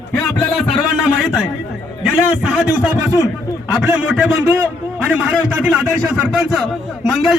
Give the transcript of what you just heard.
हे आपल्याला सर्वांना माहित आहे. गेल्या 6 दिवसापासून आपले मोठे बंधू आणि महाराष्ट्रातील आदर्श सरपंच मंगेश.